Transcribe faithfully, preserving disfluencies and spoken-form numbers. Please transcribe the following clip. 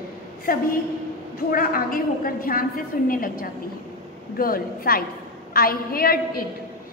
सभी थोड़ा आगे होकर ध्यान से सुनने लग जाती हैं। Girl sighs, I heard it.